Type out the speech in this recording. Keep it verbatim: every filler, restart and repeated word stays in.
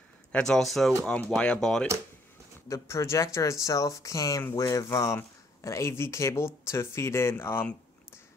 That's also um, why I bought it. The projector itself came with um, an A V cable to feed in um,